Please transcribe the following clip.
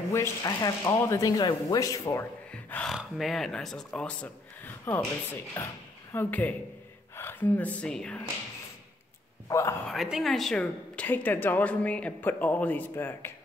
Wished I have all the things I wished for. Oh, man, this is awesome. Oh, let's see. Okay. Let's see. Wow, I think I should take that dollar from me and put all these back.